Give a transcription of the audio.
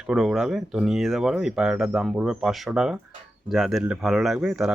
করে ওড়াবে, তো নিয়ে যেতে পারো। এই পায়রাটার দাম পড়বে 500 টাকা। যাদের ভালো লাগবে তারা।